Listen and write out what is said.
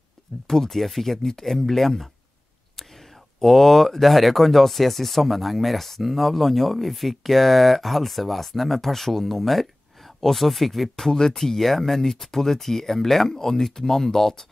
Politiet fikk et nytt emblem. Og det herre kan da ses i sammenheng med resten av landet òg. Vi fikk helsevesenet med personnummer, og så fikk vi politiet med nytt politiemblem og nytt mandat.